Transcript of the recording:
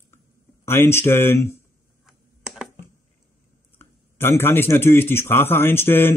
Einstellen. Dann kann ich natürlich die Sprache einstellen.